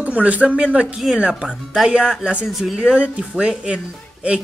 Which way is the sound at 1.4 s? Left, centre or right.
Centre.